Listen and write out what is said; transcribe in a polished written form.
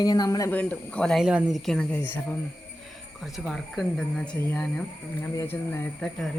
ഇനി നമ്മൾ വീണ്ടും കൊലയിൽ വന്നിരിക്കുകയാണ് ഗൈസ്. അപ്പം കുറച്ച് വർക്ക് ഉണ്ടെന്ന് ചെയ്യാനും ഞാൻ വിചാരിച്ചത് നേരത്തെ കയറി.